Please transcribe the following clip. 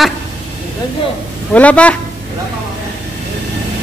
Wala pa?